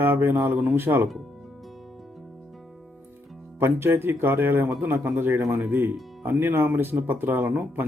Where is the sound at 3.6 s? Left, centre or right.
Right.